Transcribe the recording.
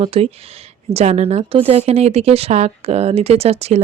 মতোই জানে না। তো দেখেন এদিকে শাক নিতে চাচ্ছিলাম।